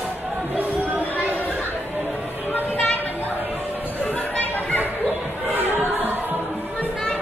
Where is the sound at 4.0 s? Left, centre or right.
Left.